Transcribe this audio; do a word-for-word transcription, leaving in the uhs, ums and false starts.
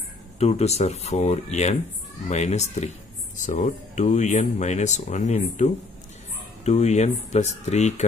two twos are four n minus three. So two n minus one into two n plus three.